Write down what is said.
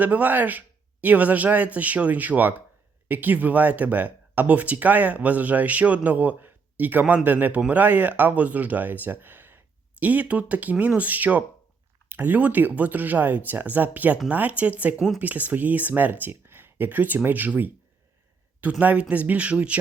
Добиваєш, і возрождається ще один чувак, який вбиває тебе. Або втікає, возрождає ще одного, і команда не помирає, а возрождається. І тут такий мінус, що люди возрождаються за 15 секунд після своєї смерті, якщо teammate живий. Тут навіть не збільшили час.